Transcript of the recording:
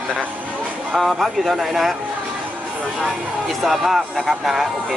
นะฮะ พักอยู่แถวไหนนะฮะ อิสรภาพนะครับนะฮะโอเค